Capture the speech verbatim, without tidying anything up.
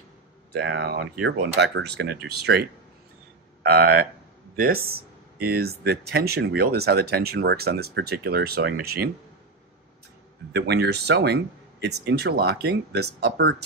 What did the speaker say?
down here. Well, in fact, we're just gonna do straight. Uh, this is the tension wheel. This is how the tension works on this particular sewing machine. That when you're sewing, it's interlocking this upper